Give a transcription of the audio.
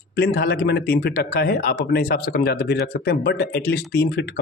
Plinth हालांकि मैंने 3 feet रखा है, आप अपने हिसाब से कम ज़्यादा भी रख सकते हैं, but at least 3 feet.